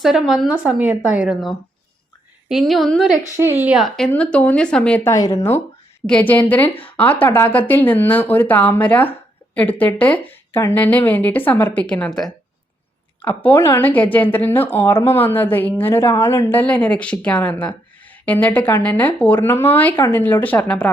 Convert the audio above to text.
അവസരം വന്ന സമയത്തായിരുന്നു, ഇനി ഒന്നും രക്ഷയില്ല എന്ന് തോന്നിയ സമയത്തായിരുന്നു ഗജേന്ദ്രൻ ആ തടാകത്തിൽ നിന്ന് ഒരു താമര എടുത്തിട്ട് കണ്ണന് വേണ്ടിയിട്ട് സമർപ്പിക്കുന്നത്. അപ്പോഴാണ് ഗജേന്ദ്രന് ഓർമ്മ വന്നത്, ഇങ്ങനെ ഒരാളുണ്ടല്ലോ എന്നെ രക്ഷിക്കാനെന്ന്. എന്നിട്ട് കണ്ണനെ പൂർണ്ണമായി കണ്ണനിലോട്ട് ശരണം.